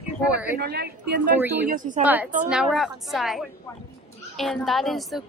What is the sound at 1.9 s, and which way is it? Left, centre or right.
Speech, centre.